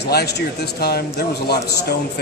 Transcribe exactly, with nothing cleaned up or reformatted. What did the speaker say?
Last year at this time, there was a lot of stone.